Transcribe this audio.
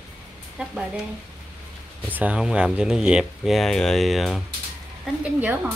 Sắp bờ đê. Sao không làm cho nó dẹp ra rồi? Tính chính giữa mà.